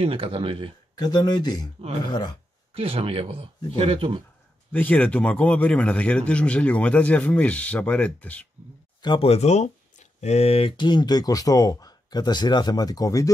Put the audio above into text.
Είναι κατανοητή. Κατανοητή. Μια χαρά. Κλείσαμε για από εδώ. Λοιπόν, χαιρετούμε. Δεν χαιρετούμε ακόμα, περίμενα. Θα χαιρετήσουμε σε λίγο. Μετά τις διαφημίσεις, τις απαραίτητες. Κάπου εδώ κλείνει το 20ο κατά σειρά θεματικό βίντεο.